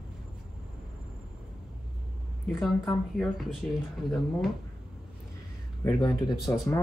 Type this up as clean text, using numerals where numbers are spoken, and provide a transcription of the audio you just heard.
You can come here to see a little more. We're going to the psoas.